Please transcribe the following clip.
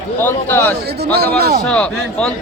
50 টাকা 1250।